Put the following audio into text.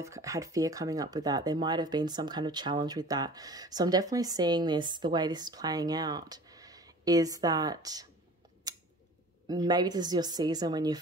Had fear coming up with that. There might have been some kind of challenge with that. So I'm definitely seeing this, the way this is playing out, is that maybe this is your season when you